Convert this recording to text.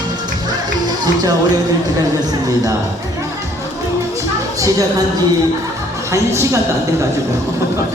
진짜 오래들 기다리셨습니다. 시작한 지 1시간도 안 돼가지고.